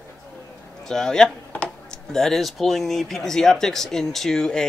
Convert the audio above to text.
So yeah, that is pulling the PTZOptics into a